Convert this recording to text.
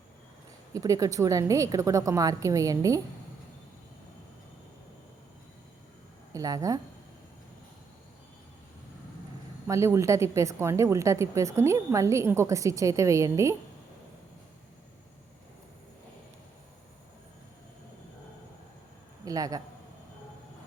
ఇప్పుడు ఇక్కడ చూడండి, ఇక్కడ కూడా ఒక మార్కింగ్ వేయండి ఇలాగా. మళ్ళీ ఉల్టా తిప్పేసుకోండి. ఉల్టా తిప్పేసుకుని మళ్ళీ ఇంకొక స్టిచ్ అయితే వేయండి. ఇలాగా.